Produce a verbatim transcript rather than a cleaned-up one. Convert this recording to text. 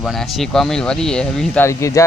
બને શીખવા મિલ વધીએ વીસ તારીખે જાય.